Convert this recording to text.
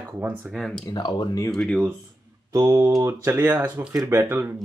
Once again in our new videos. तो चलिए आज को फिर बैटल।